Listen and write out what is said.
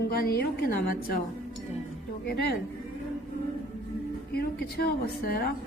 공간이 이렇게 남았죠? 네. 여기를 이렇게 채워봤어요.